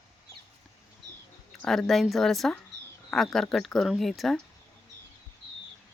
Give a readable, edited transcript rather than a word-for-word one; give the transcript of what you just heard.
अर्धा इंचावर असा आकार कट करून घ्यायचा.